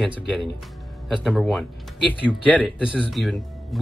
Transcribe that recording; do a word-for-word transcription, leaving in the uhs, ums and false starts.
Chance of getting it. That's number one. If you get it, this is even